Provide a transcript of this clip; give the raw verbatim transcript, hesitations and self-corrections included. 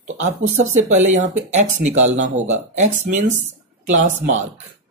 तो आपको सबसे पहले यहाँ पे एक्स निकालना होगा। X means class mark.